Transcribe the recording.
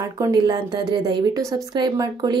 ಮಾಡ್ಕೊಂಡಿಲ್ಲ ಅಂತಾದರೆ ದಯವಿಟ್ಟು ಸಬ್ಸ್ಕ್ರೈಬ್ ಮಾಡ್ಕೊಳ್ಳಿ.